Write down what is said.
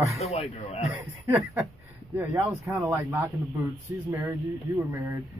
The white girl, Alex. Yeah, y'all was kind of like knocking the boots. She's married. You were married.